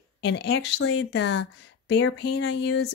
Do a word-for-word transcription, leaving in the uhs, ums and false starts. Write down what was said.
And actually the Behr paint I use